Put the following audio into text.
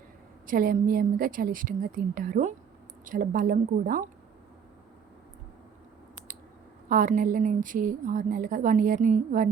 చాలా యమ్మీ యమ్మీగా చాలా ఇష్టంగా తింటారు. చాలా బలం కూడా. 6 నెలల నుంచి, 6 నెలలు కాదు, 1 ఇయర్.